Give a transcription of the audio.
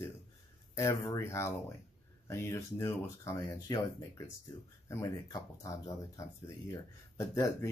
Every Halloween. And you just knew it was coming, and she always made grits stew. And made it a couple times, other times through the year. But that